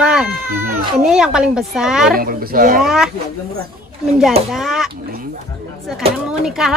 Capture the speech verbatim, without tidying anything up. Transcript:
Mhm. Ini yang paling besar. Oh, yang paling besar. Ya. Menjanda. Hmm. Sekarang mau nikah.